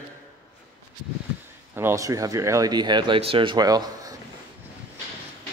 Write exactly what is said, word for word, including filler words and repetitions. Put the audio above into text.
And also you have your L E D headlights there as well.